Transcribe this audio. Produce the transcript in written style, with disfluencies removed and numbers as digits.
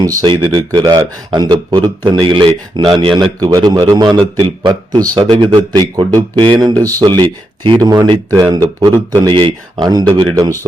செய்திருக்கிறார். அந்த பொருத்தனையிலே நான் எனக்கு வரும் வருமானத்தில் 10% கொடுப்பேன் என்று சொல்லி தீர்மானித்த அந்த பொருத்தனையை ஆண்டவரிடம்.